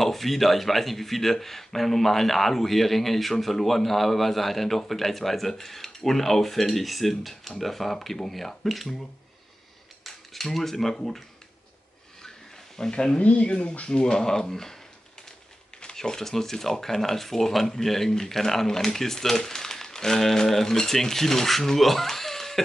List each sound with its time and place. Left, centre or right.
0.0 s speech: centre
10.0 s cutlery: centre
12.7 s speech: centre
13.2 s speech: left; by 14.8 s centre
15.8 s speech: centre